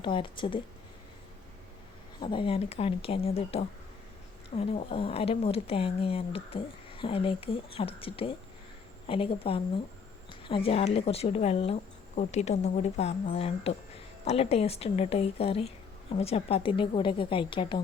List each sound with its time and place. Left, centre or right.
0.0 s speech: left
2.2 s speech: left